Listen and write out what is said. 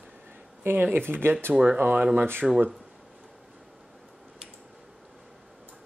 And if you get to where, oh, I'm not sure what.